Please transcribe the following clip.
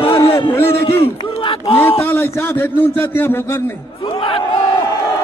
भोलिदेखि नेतालाई जहाँ भेट्नुहुन्छ त्यहाँ भोकर्ने।